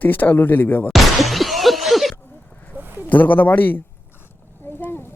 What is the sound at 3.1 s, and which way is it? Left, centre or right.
Speech, left.